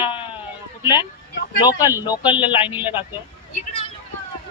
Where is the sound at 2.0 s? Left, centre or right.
Centre.